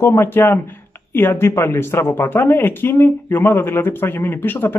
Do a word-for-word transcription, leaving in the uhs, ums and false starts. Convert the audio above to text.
Ακόμα και αν οι αντίπαλοι στραβοπατάνε, εκείνη η ομάδα δηλαδή που θα έχει μείνει πίσω θα